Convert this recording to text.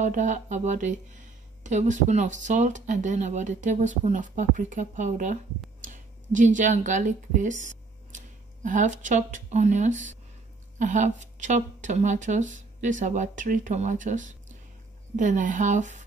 Powder, about a tablespoon of salt, and then about a tablespoon of paprika powder, ginger and garlic paste. I have chopped onions, I have chopped tomatoes, this is about 3 tomatoes. Then I have